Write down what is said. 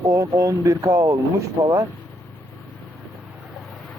10-11K olmuş falan.